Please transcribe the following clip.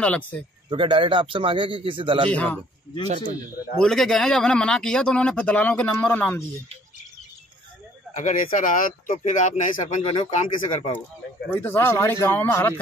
अलग से। तो क्या डायरेक्ट आपसे मांगे कि किसी दलाल? जी हाँ, बोल के गए हैं। जब हमने मना किया तो उन्होंने फिर दलालों के नंबर और नाम दिए। अगर ऐसा रहा तो फिर आप नए सरपंच बने हो, काम कैसे कर पाओगे? वही तो साहब, हमारे गाँव में हालत।